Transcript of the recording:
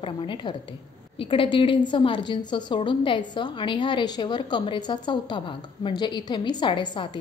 प्रमाणे ठरते. इकडे 1.5 इंच मार्जिनचं सोडून द्यायचं आणि ह्या रेषेवर कमरेचा चौथा भाग म्हणजे इथे मी 7.5.